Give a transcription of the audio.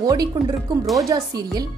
ஓடிக்கொண்டிருக்கும் ரோஜா சீரியல்.